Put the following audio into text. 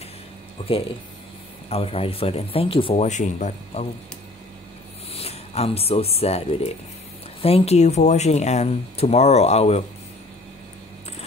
Okay, I will try it first, and thank you for watching, but oh, I'm so sad with it. Thank you for watching, and tomorrow I will.